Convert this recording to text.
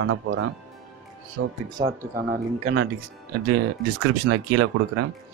பண்ண போகிறேன். ஸோ பிக்சார்ட்டுக்கான லிங்க்கை நான் டிஸ்கிரிப்ஷனில் கீழே கொடுக்குறேன்.